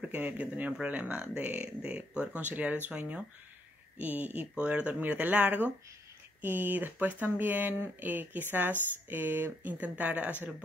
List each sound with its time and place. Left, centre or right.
0.0 s speech: right